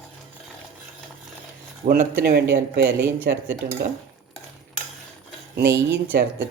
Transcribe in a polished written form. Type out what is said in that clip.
ഗുണത്തിന് വേണ്ടി അല്പം ഇലയും ചേർത്തിട്ടുണ്ട്, നെയ്യും ചേർത്തിട്ടുണ്ട്.